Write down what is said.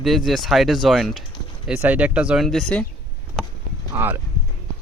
যে সাইডে জয়েন্ট, এই সাইডে একটা জয়েন্ট দিছি, আর।